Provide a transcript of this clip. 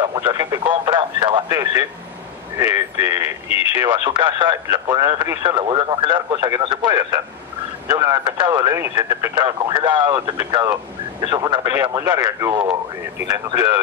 Mucha gente compra, se abastece y lleva a su casa, la pone en el freezer, la vuelve a congelar, cosa que no se puede hacer. Yo en el pescado le dice, este pescado es congelado, este pescado... Eso fue una pelea muy larga que hubo en la industria.